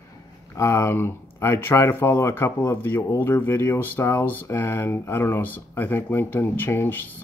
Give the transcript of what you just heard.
I try to follow a couple of the older video styles, and I don't know, I think LinkedIn changed.